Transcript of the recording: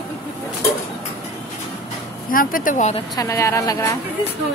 यहाँ पे तो बहुत अच्छा नज़ारा लग रहा है।